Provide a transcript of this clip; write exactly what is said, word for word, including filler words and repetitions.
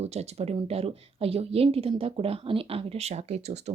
చచ్చిపడి ఉంటారు. అయ్యో ఏంటిదంతా కూడా అని ఆవిడ షాక్ అయి చూస్తూ.